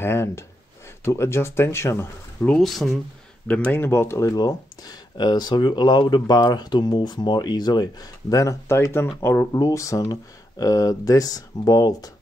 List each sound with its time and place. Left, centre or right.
0.0 s speech: left
2.4 s speech: centre
3.4 s speech: centre; by 4.3 s left
4.3 s speech: left
8.7 s speech: left
9.6 s speech: left